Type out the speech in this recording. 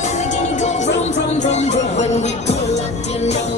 Lamborghini go vroom, vroom, vroom, vroom. When we pull up, you know.